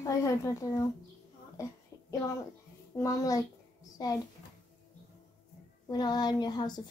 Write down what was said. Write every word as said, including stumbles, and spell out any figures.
I heard that, you know, your mom, your mom like said, we're not allowed in your house if.